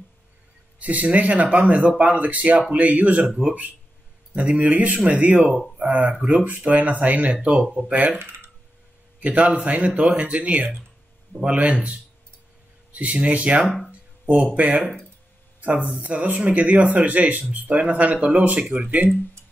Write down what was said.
Στη συνέχεια να πάμε εδώ πάνω δεξιά που λέει User Groups, να δημιουργήσουμε δύο groups, το ένα θα είναι το Au Pair και το άλλο θα είναι το Engineer. Το βάλω Eng. Στη συνέχεια, ο Au Pair θα δώσουμε και δύο authorizations. Το ένα θα είναι το Low Security.